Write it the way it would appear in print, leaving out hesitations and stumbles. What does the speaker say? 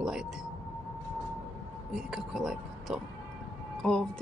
Gledajte. Vidi kako je lepo to. Ovde.